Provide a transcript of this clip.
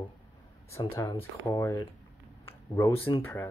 Sometimes call it rosin press.